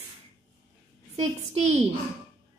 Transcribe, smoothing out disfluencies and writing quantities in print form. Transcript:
16.